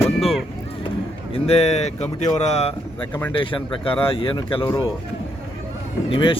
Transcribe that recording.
ಒಂದು ಹಿಂದೆ ಕಮಿಟಿಯವರ ರೆಕಮೆಂಡೇಷನ್ ಪ್ರಕಾರ ಏನು ಕೆಲವರು ನಿವೇಶನ.